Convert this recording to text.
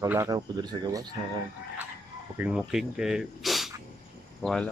Lakaw ko diri sa gawas na muking-muking kay wala.